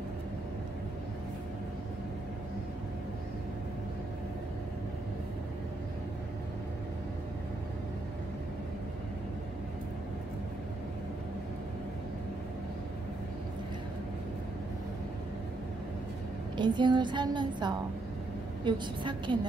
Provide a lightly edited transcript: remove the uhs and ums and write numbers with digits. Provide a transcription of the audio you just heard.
인생을 살면서 64캐는.